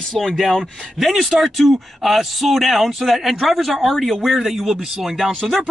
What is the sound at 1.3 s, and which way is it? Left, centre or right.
Speech, centre.